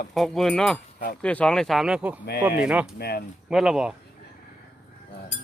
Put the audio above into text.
60,000เนาะ ครับ ซื้อสองในสามเนาะควบนี่เนาะ แมน เมื่อเราบอก